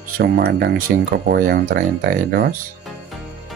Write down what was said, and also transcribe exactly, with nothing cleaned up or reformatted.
Sumadang singko po yung treinta y dos.